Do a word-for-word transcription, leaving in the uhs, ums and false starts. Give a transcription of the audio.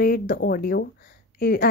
The audio.